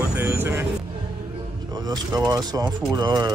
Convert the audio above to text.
Out here, you see me? So just grab us some food or